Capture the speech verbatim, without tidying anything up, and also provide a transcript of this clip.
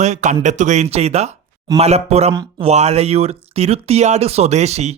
കണ്ടെത്തുകയും ചെയ്ത മലപ്പുറം വാഴയൂർ തിരുത്തിയാട് സ്വദേശി.